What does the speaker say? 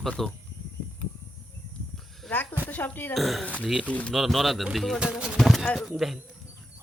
কত? রাখলে তো সবটাই রাখবো। দেখি একটু নড়া দেন দেখি। দেখেন।